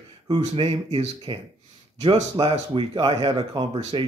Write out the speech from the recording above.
whose name is Ken. Just last week, I had a conversation.